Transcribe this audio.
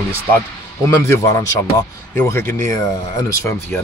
Les stades, u même di berra, ncallah, i wakken ad nemsefham gar.